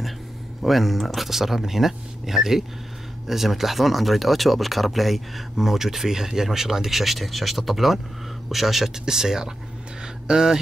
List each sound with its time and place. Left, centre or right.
0.6 s speech: centre